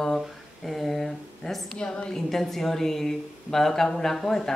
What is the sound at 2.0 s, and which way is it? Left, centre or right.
Speech, centre.